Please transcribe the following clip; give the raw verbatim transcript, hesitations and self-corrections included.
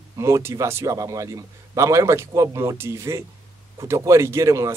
Motivation ya bamwalimu. Bamwalimu bakikuwa motivés, kutakuwa rigueur.